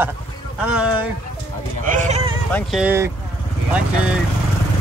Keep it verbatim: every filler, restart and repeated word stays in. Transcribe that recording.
Hello. Thank you. Thank you.